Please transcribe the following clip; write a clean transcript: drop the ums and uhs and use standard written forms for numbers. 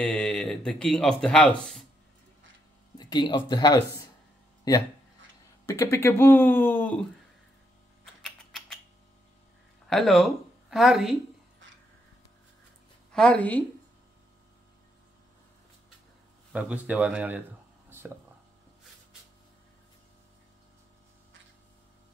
The king of the house. The king of the house. Ya. Pika pika bu. Halo, Hari. Hari. Bagus dia warnanya, lihat tuh. Masya Allah.